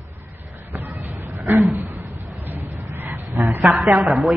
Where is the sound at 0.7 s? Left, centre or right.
Right.